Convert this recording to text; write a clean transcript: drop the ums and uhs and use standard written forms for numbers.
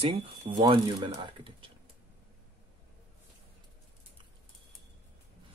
Von Neumann architecture.